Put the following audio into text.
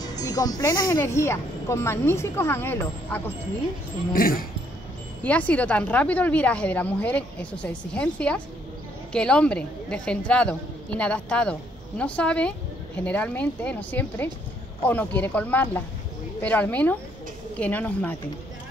Y con plenas energías, con magníficos anhelos, a construir su mundo. Y ha sido tan rápido el viraje de la mujer en sus exigencias que el hombre, descentrado, inadaptado, no sabe, generalmente, no siempre, o no quiere colmarlas, pero al menos que no nos maten.